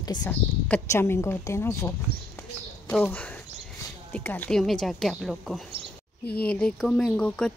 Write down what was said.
के साथ, कच्चा मैंगो होते हैं ना वो। तो दिखाती हूँ मैं जाके आप लोग को। ये देखो मैंगो का।